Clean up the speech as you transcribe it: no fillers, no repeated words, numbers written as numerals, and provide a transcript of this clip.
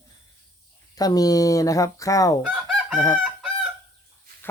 ถ้ามีนะครับข้าวนะครับ